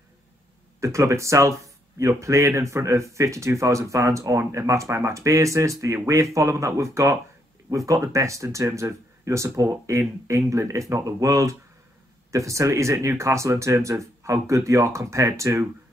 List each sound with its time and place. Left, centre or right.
0.7 s speech: right